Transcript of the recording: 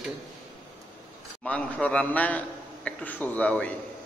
মাংস রান্না একটু সোজা ওই।